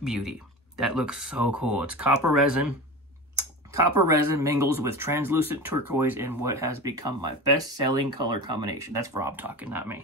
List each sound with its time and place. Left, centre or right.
0.0 s speech: centre
7.6 s speech: right
9.2 s speech: centre